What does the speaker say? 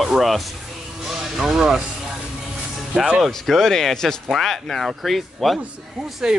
Rust? No rust. That looks good, and it's just flat now. Crazy. What? Who say